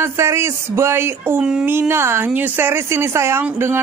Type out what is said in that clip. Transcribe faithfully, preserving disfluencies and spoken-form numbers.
Series by Umina, new series ini sayang, dengan